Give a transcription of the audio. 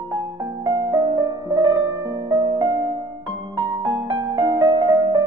(no speech)